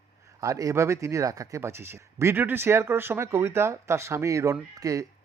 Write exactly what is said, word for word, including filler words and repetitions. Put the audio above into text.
আর এভাবে তিনি রাকাকে বাঁচিয়েছেন। ভিডিওটি শেয়ার করার সময় কবিতা তার স্বামী রনকে।